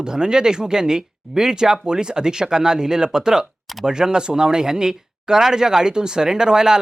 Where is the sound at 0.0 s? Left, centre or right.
Right.